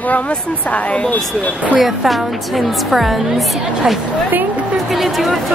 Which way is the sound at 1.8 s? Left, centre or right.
Centre.